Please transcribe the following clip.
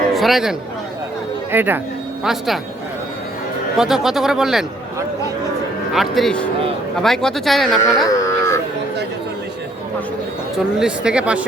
সরাই দেন। এইটা পাঁচটা কত কত করে বললেন? 38। আর ভাই কত চাইলেন আপনারা? 40 থেকে 500।